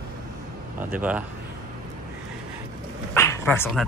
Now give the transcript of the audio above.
O, diba? Pasok na.